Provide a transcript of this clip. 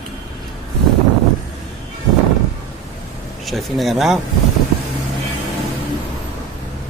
شايفين يا جماعة؟